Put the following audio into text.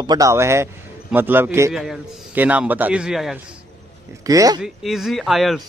पढ़ावा है, मतलब के नाम बता दे। Easy IELTS. के? Easy IELTS.